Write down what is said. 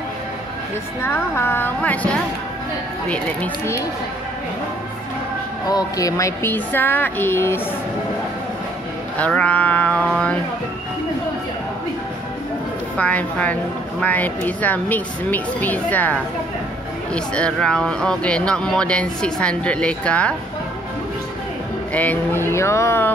Just now, how much ah? Wait, let me see. Okay, my pizza is around 500. My pizza, mixed pizza is around, okay, not more than 600 leka. And your